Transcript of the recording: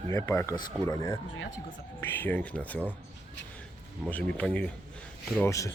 Nie, pa jaka skóra, nie? Może ja ci go zapuszczę. Piękna, co? Może mi pani... Proszę.